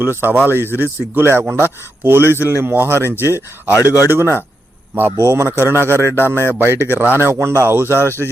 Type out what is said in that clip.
సవాలు విసిరి సిగ్గు లేకుండా పోలీసుల్ని మోహరించి అడుగడుగున మా భూమన కరుణాకర్ రెడ్డి అన్నయ్య బయటికి రానివ్వకుండా హౌస్ అరెస్ట్.